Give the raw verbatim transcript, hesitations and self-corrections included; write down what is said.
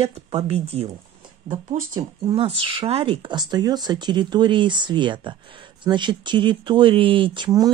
Победил. Допустим, у нас шарик остается территорией света. Значит, территорией тьмы.